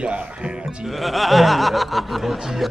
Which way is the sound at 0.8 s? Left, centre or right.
Centre.